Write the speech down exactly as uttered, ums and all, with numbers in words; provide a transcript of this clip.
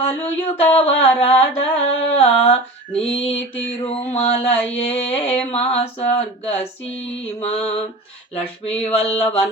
కలియుగ వరద, నీ తిరుమలయే మా స్వర్గసీమ. లక్ష్మీ వల్లభ.